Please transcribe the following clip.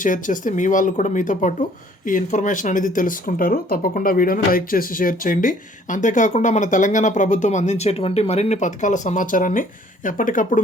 Share చేస్తే మీ వాళ్ళు కూడా మీతో పాటు ఈ ఇన్ఫర్మేషన్ అనేది తెలుసుకుంటారు. తప్పకుండా వీడియోను లైక్ చేసి షేర్ చేయండి. అంతేకాకుండా మన తెలంగాణ ప్రభుత్వం అందించేటువంటి మరిన్ని పథకాల సమాచారాన్ని ఎప్పటికప్పుడు.